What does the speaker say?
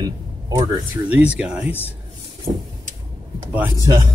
Order it through these guys, but